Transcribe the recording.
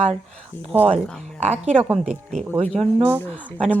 আর ফল একই রকম দেখতে, ওই জন্য মানে।